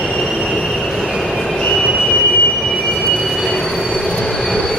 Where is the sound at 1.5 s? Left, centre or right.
Centre.